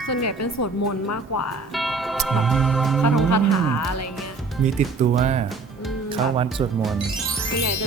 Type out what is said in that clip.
ส่วนใหญ่เป็นสวดมนต์มากกว่า แบบคาถงคาถาอะไรเงี้ย มีติดตัว เข้าวัดสวดมนต์ ส่วนใหญ่จะ